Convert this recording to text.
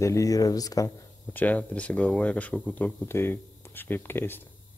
Yra viską, o čia prisigalvoja kažkokių tokių, tai kažkaip keista.